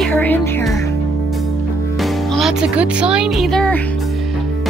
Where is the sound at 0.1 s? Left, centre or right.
Left.